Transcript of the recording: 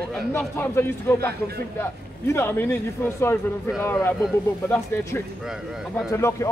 Enough times I used to go back and think that, you know what I mean? You feel sorry for them and think, all right, boom, boom, boom. But that's their trick. I've had to lock it.